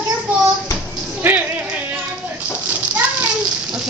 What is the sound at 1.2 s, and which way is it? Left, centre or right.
Music, right.